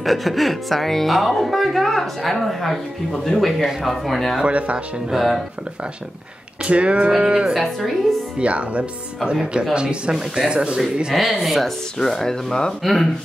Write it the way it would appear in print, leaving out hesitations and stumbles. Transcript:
Sorry. Oh my gosh. I don't know how you people do it here in California. For the fashion. But for the fashion. Cute. Do I need accessories? Yeah, let me get you some accessories. Accessorize them up.